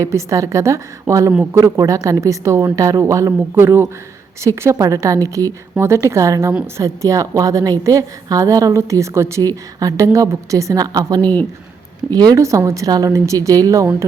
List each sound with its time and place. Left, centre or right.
0.0 s a woman's voice: right
3.5 s speech: right
4.7 s a woman's voice: right
5.8 s a woman's voice: right
8.7 s a woman's voice: right
9.4 s a woman's voice: right
11.2 s speech: left
12.1 s speech: right
12.4 s a woman's voice: right